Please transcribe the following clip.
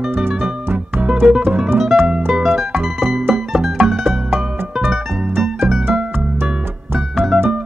(no speech)